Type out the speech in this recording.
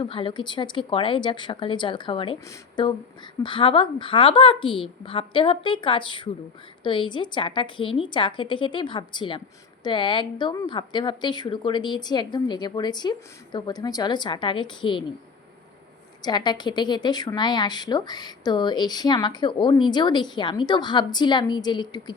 ভালো কিছু আজকে করাই যাক সকালে জলখাবারে। তো ভাবা ভাবা কি, ভাবতে ভাবতেই কাজ শুরু। তো এই যে চাটা খেয়ে নিই, চা খেতে খেতেই ভাবছিলাম, তো একদম ভাবতে ভাবতেই শুরু করে দিয়েছি, একদম লেগে পড়েছি। তো প্রথমে চলো চাটা আগে খেয়ে নিই। চাটা খেতে খেতে সোনাই আসলো। তো এসে আমাকে ও নিজেও দেখি, আমি তো ভাবছিলামই যে একটু।